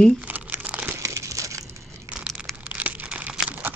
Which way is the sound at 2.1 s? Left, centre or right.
Centre.